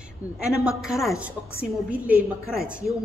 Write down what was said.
أنا ما كرهتش، اقسم بالله ما كرهت يوم.